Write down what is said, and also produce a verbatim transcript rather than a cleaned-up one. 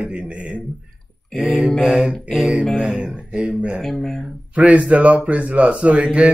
Name. Amen. Amen. Amen. Amen. Praise the Lord, praise the Lord. So again,